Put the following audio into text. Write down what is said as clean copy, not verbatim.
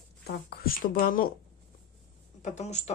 Так, чтобы оно... Потому что